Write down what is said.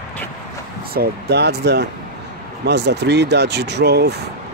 So that's the Mazda 3 that you drove.